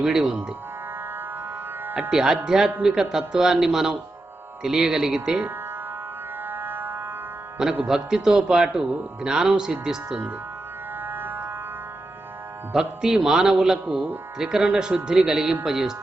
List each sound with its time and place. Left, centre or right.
0.0 s speech: centre
2.0 s speech: centre
6.5 s music: right
7.9 s speech: centre
11.0 s a sound: right
12.7 s speech: centre
13.8 s speech: right
14.3 s speech: centre